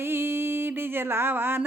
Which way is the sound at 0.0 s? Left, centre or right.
Right.